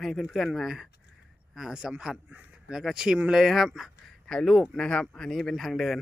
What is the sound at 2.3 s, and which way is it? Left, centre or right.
Speech, right.